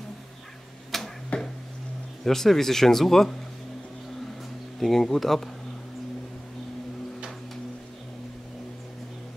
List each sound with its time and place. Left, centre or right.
0.9 s arrow: centre
1.3 s a sound: left
2.2 s speech: centre
4.7 s speech: centre